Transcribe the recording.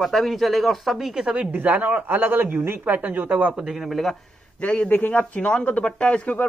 पता भी नहीं चलेगा। और सभी के सभी डिजाइन और अलग अलग यूनिक पैटर्न जो होता है वो आपको देखने मिलेगा। जैसे ये देखेंगे आप चिनॉन का दुपट्टा है, इसके ऊपर।